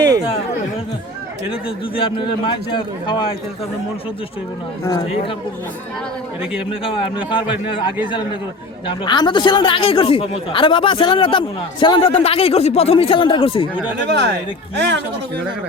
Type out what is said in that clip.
এটা তো যদি আপনার মাছ খাওয়ায় তাহলে তো আপনার মন সন্তুষ্ট হইব না। এই কাম করবো, এটা কি এমনি খাওয়া? আপনি পারবেন না, আগেই চালান না করে যে আমরা তো সিলিন্ডার আগেই করছি। আরে বাবা, সিলিন্ডার দাম আগেই করছি, প্রথমেই সিলিন্ডার করছি। এটা কি?